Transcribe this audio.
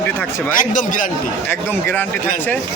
থাকছে ভাই? একদম গ্যারান্টি। একদম গ্যারান্টি থাকছে।